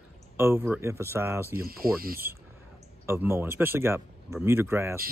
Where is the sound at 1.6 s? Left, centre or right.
Right.